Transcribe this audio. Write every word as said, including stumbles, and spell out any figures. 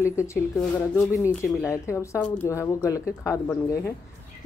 के छिलके वगैरह जो भी नीचे मिलाए थे, अब सब जो है वो गल के खाद बन गए हैं।